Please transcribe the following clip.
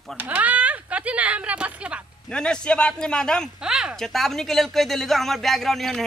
हां कथि नहीं हमरा बस के बात। नहीं नहीं से बात नहीं मैडम। हां चेतावनी के लेल कह देली हमर बैकग्राउंड एहन।